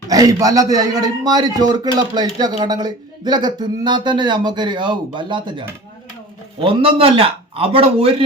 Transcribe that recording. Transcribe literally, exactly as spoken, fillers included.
ഏയ് വല്ലാത്ത ജാതി. ഇങ്ങോട്ട് ഇമ്മാരി ചോർക്കുള്ള പ്ലേറ്റ് ഒക്കെ കണ്ടങ്ങള് ഇതിലൊക്കെ തിന്നാ തന്നെ ഞമ്മക്കൊരു ഔ വല്ലാത്ത ജാതി. ഒന്നൊന്നല്ല, അവിടെ ഒരു.